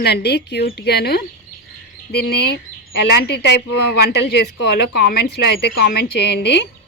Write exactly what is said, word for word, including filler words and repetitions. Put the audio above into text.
ఉందండి క్యూట్గాను. దీన్ని ఎలాంటి టైప్ వంటలు చేసుకోవాలో కామెంట్స్లో అయితే కామెంట్ చేయండి.